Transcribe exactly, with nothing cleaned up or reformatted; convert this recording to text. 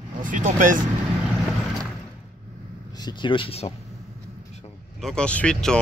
Ensuite on pèse. six kilos six cents. Donc ensuite